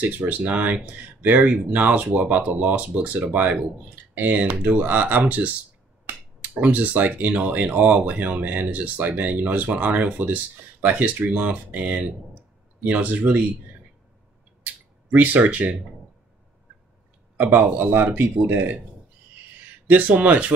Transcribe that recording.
6 verse 9. Very knowledgeable about the lost books of the Bible. And dude, I'm just like, you know, in awe with him, man. It's just like, man, you know, I just want to honor him for this Black History Month, and, you know, just really researching about a lot of people that did so much for